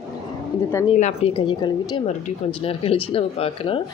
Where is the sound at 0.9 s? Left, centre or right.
Left.